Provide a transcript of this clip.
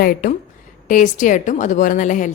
ആയിട്ടും ടേസ്റ്റി ആയിട്ടും അതുപോലെ നല്ല ഹെൽത്തി.